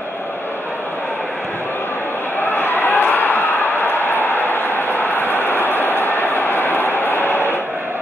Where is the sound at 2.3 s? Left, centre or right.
Left.